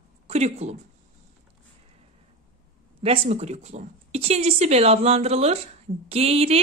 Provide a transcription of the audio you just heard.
Kurikulum. Rəsmi kurikulum. İkincisi belə adlandırılır. Qeyri.